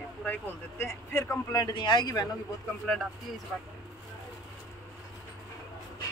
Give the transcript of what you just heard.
पूरा ही खोल देते हैं, फिर कंप्लेंट नहीं आएगी। बहनों की बहुत कंप्लेंट आती है इस बात पे।